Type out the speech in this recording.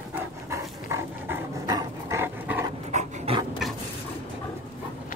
(no speech)